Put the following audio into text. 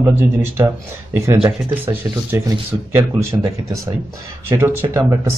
আমরা যে জিনিসটা এখানে দেখাতে চাই সেটা হচ্ছে এখানে কিছু ক্যালকুলেশন দেখাতে চাই। সেটা হচ্ছে আমরা একটা